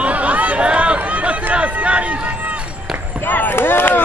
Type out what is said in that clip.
Bust it out! Bust it out, Scotty! Yes.